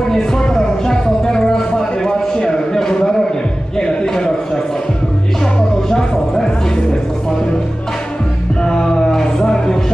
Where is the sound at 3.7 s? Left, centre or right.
Centre.